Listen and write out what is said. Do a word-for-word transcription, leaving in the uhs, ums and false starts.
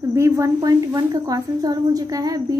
तो B one point one का question solve हो चुका है। बी।